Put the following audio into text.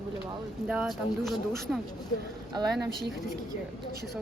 Да, там дуже душно, але нам ще їхати скільки? 600.